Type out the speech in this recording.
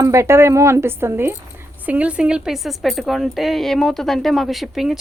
Better ఏమో అనిపిస్తుంది. Single single pieces పెట్టుకుంటే ఏమవుతుందంటే మాకు షిప్పింగ్.